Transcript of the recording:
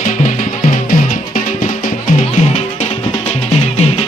(no speech)